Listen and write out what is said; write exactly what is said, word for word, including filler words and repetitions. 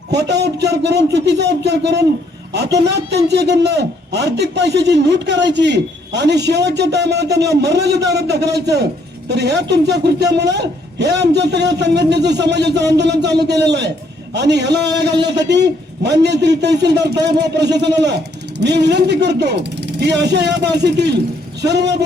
खोटा उपचार करून, चुकीचा उपचार करून अतोनात त्यांच्याकडनं आर्थिक पैशाची लूट करायची आणि शेवटच्या टायमाला त्यांना मरणाच्या दारात ढकलायचं. तर ह्या तुमच्या कृत्यामुळे हे आमच्या सगळ्या संघटनेचं, समाजाचं आंदोलन चालू केलेलं आहे आणि ह्याला आळा घालण्यासाठी मान्य श्री तहसीलदार साहेब व प्रशासनाला मी विनंती करतो की अशा या बार्शीतील सर्व.